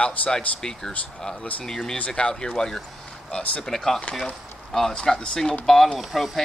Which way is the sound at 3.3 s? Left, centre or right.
Left.